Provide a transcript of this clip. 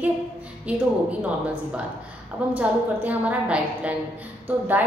है, ये तो होगी नॉर्मल सी बात। अब हम चालू करते हैं हमारा डाइट प्लान। तो डाइट